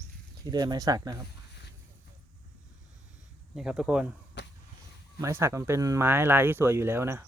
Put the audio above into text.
ขี้เลื่อยไม้สักนะครับ นี่ครับทุกคน ไม้สักมันเป็นไม้ลายที่สวยอยู่แล้วนะ